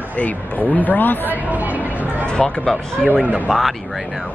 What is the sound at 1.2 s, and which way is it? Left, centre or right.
Speech, right.